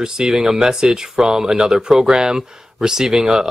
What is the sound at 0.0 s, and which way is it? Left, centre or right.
Speech, centre.